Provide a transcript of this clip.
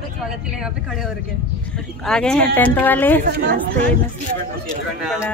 स्वागत के लिए यहाँ पे खड़े हो रखे। आ गए हैं 10th वाले। नमस्ते।